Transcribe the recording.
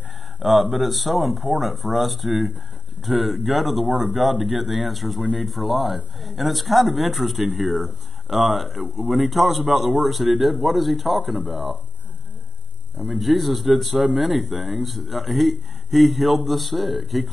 But it's so important for us to go to the Word of God to get the answers we need for life. And it's kind of interesting here. When he talks about the works that he did, what is he talking about? I mean, Jesus did so many things. He healed the sick. He